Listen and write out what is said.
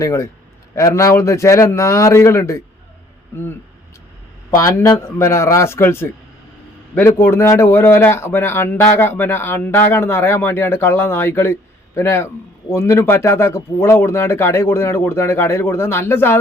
നിങ്ങൾ എറണാകുളത്ത് ചില നാറികളുണ്ട്, പന്ന പിന്നെ റാസ്കൾസ്. ഇവർ കൊടുന്നാണ്ട് ഓരോരോ പിന്നെ അണ്ടാകാണെന്ന് അറിയാൻ വേണ്ടിയാണ് കള്ള നായ്ക്കൾ പിന്നെ ഒന്നിനും പറ്റാത്ത പൂള കൊടുന്നാണ്ട് കടയിൽ കൊടുന്നാണ്ട് കടയിൽ കൊടുക്കുന്ന നല്ല സാധനം.